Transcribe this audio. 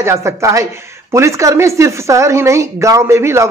जा सकता है। पुलिसकर्मी सिर्फ शहर ही नहीं, गांव में भी।